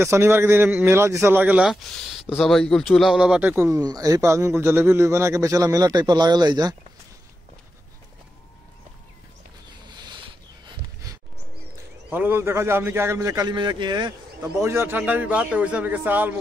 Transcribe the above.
शनिवार के दिन मेला जैसा लागेला तो सब कुल चूल्हा वाला बाटे, कुल यही पर आदमी कुल जलेबी उलेबी बना के बेचेला, मेला टाइप पर लागेला एजा। हेलो दोस्त, देखा जाए हमने क्या में काली मैया की है तो बहुत ज्यादा ठंडा भी बात है। वैसे हमने के साल।